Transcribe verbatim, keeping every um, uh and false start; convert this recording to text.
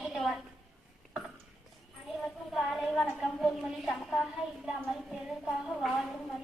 அனைவருக்கும் காலை வணக்கம். பொன்மொழி: தமக்காக இல்லாமல் பிறருக்காக வாழும்.